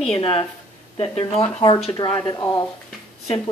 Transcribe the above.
Enough that they're not hard to drive at all. Simply.